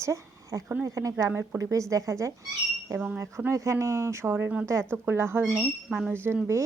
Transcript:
এখনও এখানে গ্রামের পরিবেশ দেখা যায় এবং এখনও এখানে শহরের মধ্যে এত কোলাহল নেই, মানুষজন বেশ।